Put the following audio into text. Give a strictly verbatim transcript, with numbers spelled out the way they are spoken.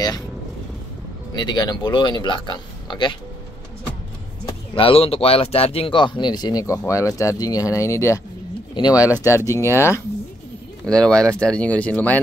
Ya. Ini tiga enam puluh, ini belakang. Oke. Lalu untuk wireless charging kok, ini di sini kok wireless charging ya. Nah, ini dia. Ini wireless chargingnya. Kita ada wireless charging di sini lumayan.